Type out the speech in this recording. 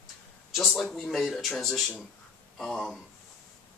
Just like we made a transition.